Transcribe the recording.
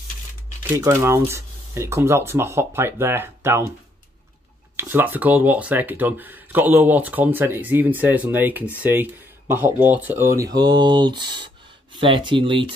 Keep going round, and it comes out to my hot pipe there, down. So that's the cold water circuit done. It's got a low water content. It even says on there, you can see my hot water only holds 13 litres.